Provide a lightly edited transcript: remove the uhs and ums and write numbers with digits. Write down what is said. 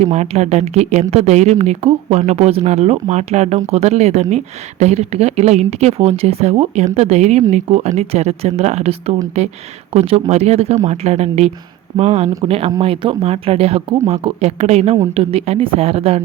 మాట్లాడడానికి ఎంత ధైర్యం నీకు? వనభోజనాల్లో మాట్లాడడం కుదరలేదని డైరెక్ట్గా ఇలా ఇంటికే ఫోన్ చేశావు, ఎంత ధైర్యం నీకు అని శరత్చంద్ర అరుస్తూ ఉంటే కొంచెం మర్యాదగా మాట్లాడండి, మా అనుకునే అమ్మాయితో మాట్లాడే హక్కు మాకు ఎక్కడైనా ఉంటుంది అని శారద.